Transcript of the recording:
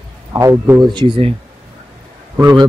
Outdoor चीज़ें। होए।